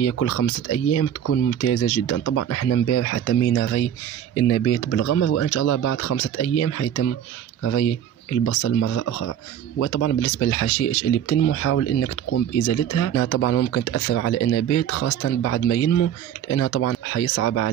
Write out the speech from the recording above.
هي كل 5 أيام تكون ممتازة جدا. طبعا إحنا امبارح اتمينا ري النبات بالغمر، وإن شاء الله بعد 5 أيام حيتم ري البصل مرة أخرى. وطبعا بالنسبة للحشائش اللي بتنمو حاول إنك تقوم بإزالتها، لأنها طبعا ممكن تأثر على النبات خاصة بعد ما ينمو، لأنها طبعا حيصعب.